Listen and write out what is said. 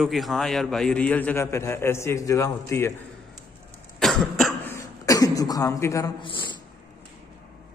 कि हाँ यार भाई रियल जगह पर है, ऐसी एक जगह होती है। जुकाम के कारण।